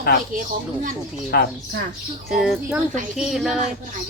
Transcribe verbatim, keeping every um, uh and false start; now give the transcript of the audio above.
ครับ ลูกผู้พี่ ครับ ค่ะ ถือนำทุกที่เลย